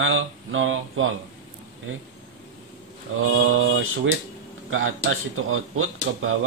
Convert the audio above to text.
0 volt. Oke. Switch ke atas itu output, ke bawah.